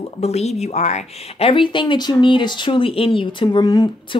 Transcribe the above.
Believe you are. Everything that you need is truly in you to